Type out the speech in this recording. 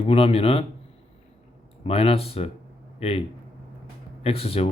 미분하면은 마이너스 a x제곱.